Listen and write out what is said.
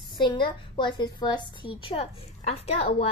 Singer was his first teacher. After a while.